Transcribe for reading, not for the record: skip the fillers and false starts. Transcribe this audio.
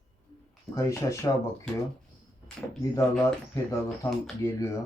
Kayış aşağı bakıyor. Vidalar pedala tam geliyor.